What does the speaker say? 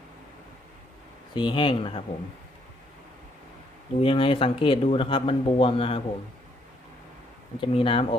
สีแห้งนะครับผม ดูยังไงสังเกตดูนะครับ มันบวมนะครับผม มันจะมีน้ำออก